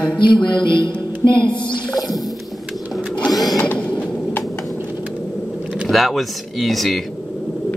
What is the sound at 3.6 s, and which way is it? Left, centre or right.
Train, left.